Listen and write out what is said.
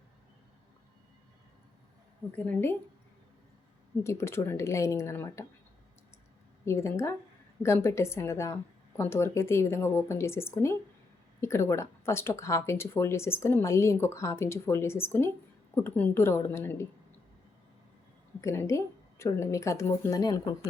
ఓకేనండి. ఇంక ఇప్పుడు చూడండి లైనింగ్ అనమాట. ఈ విధంగా గమ్ పెట్టేసాం కదా, కొంతవరకు అయితే ఈ విధంగా ఓపెన్ చేసేసుకుని ఇక్కడ కూడా ఫస్ట్ ఒక half inch fold చేసేసుకొని మళ్ళీ ఇంకొక half inch fold చేసేసుకుని కుట్టుకుంటూ రావడమేనండి. ఓకేనండి. చూడండి మీకు అర్థమవుతుందని అనుకుంటున్నాను.